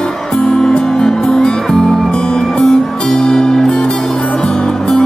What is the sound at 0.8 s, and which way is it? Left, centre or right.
Music, centre.